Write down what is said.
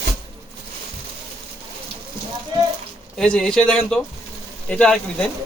এই যে এই শাড়ি দেখেন তো, এটা আরেকটা ডিজাইন।